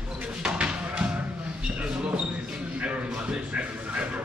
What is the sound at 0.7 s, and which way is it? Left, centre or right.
Music, right.